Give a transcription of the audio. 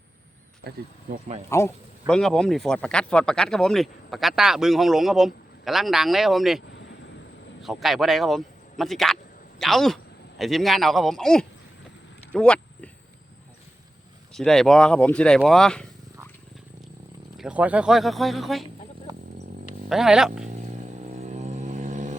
ไอ้ที่ยกใหม่ เอาเบิ้งครับผมนี่ฟอร์ดประกัดฟอร์ดประกัดครับผมนี่ประกัดต้าบึงหองหลงครับผมกำลังดังเลยครับผมนี่ เขาใกล้พอได้ครับผม มันสิกัดเอาให้ทีมงานเอาครับผมเอา จวด สิได้บ่ครับผมสิได้บ่ ค่อยๆค่อยๆค่อยๆค่อยๆไปทางไหนแล้ว